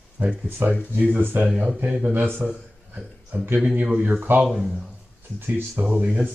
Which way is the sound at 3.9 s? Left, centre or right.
Right.